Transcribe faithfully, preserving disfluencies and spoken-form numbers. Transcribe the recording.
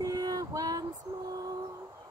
There once more.